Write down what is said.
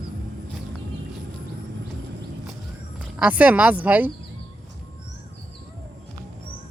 আছে মাছ ভাই।